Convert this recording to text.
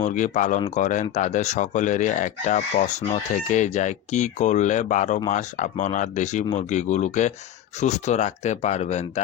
মুরগি পালন করেন তাদের সকলেরই একটা প্রশ্ন থেকেই যায়, কি করলে 12 মাস আপনার দেশি মুরগিগুলোকে সুস্থ রাখতে পারবেন।